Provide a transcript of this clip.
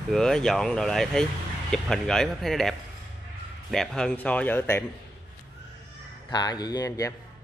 Rửa dọn đồ lại thấy chụp hình gửi thấy nó đẹp, đẹp hơn so với ở tiệm. Thà vậy nha anh chị em.